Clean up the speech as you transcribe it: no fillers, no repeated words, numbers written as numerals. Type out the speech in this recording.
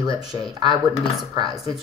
lip shade. I wouldn't be surprised. It's